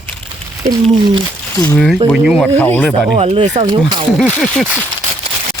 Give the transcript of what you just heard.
เป็นหมู่ เฮ้ย บ่ยุ่งหอดเขาเลยบัดนี้ สะอ่อนเลย เศร้าหิวเขา